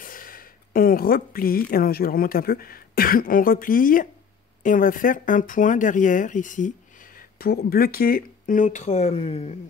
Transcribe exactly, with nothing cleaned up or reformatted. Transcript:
On replie, alors je vais le remonter un peu, on replie et on va faire un point derrière ici pour bloquer notre, euh,